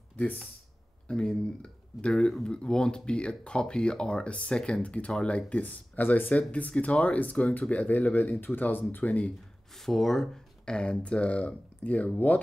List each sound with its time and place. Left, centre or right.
1.0 s speech: centre
5.6 s speech: left
6.3 s speech: left
9.8 s speech: centre; by 12.1 s left